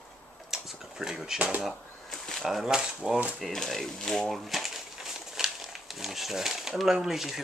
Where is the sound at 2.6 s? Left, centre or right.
Centre.